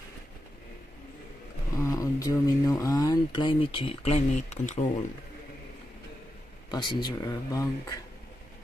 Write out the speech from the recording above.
Audio menu and climate control. Passenger airbag.